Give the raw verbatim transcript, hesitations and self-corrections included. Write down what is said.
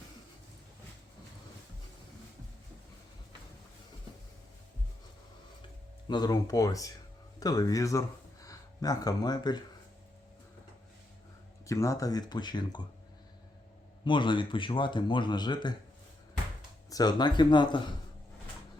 На другому поверсі телевізор, м'яка мебель, кімната відпочинку. Можна відпочивати, можна жити. Це одна кімната.